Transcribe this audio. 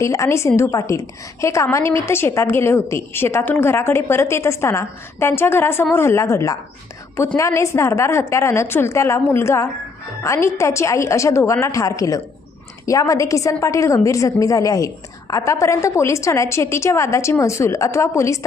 आणि सिंधू पाटील हे कामानिमित्त शेतात गेले होते. शेतातून घराकडे परत येत असताना त्यांच्या घरासमोर हल्ला घडला. पुतण्यानेच धारदार हत्यारानं चुलत्याला मुलगा आणि त्याची आई अशा दोघांना ठार केलं. यामध्ये किसन पाटील गंभीर जखमी झाले आहेत. आतापर्यंत पोलीस ठाण्यात शेतीच्या वादाची महसूल अथवा पोलीस.